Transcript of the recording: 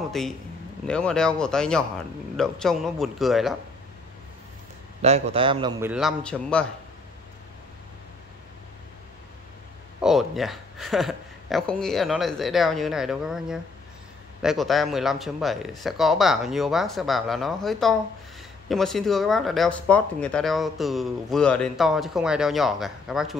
Một tí. Nếu mà đeo cổ tay nhỏ động trông nó buồn cười lắm. Đây, cổ tay em là 15.7. Ổn nhỉ. Em không nghĩ là nó lại dễ đeo như thế này đâu các bác nhé. Đây, cổ tay em 15.7. Sẽ có bảo nhiều bác sẽ bảo là nó hơi to, nhưng mà xin thưa các bác là đeo sport thì người ta đeo từ vừa đến to chứ không ai đeo nhỏ cả. Các bác chú.